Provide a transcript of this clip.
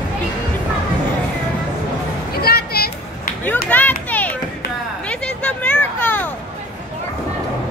You got this. You got this. This is the miracle.